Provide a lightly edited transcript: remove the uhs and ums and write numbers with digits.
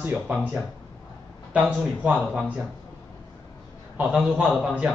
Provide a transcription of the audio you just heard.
是有方向，当初你画的方向，好，当初画的方向。